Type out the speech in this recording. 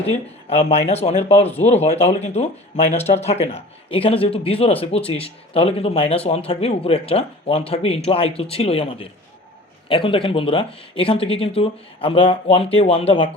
যদি -1-এর পাওয়ার জোড় হয় তাহলে কিন্তু মাইনাসটা আর থাকে না। এখানে যেহেতু বিজোড় আছে 25, তাহলে কিন্তু -1 থাকবে, উপরে একটা 1 থাকবে, ইন্টু I তো ছিলই আমাদের। এখন দেখেন বন্ধুরা, এখান থেকে কিন্তু আমরা 1কে 1 দা ভাগ।